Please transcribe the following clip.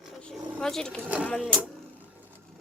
화질이 계속 안 맞네요.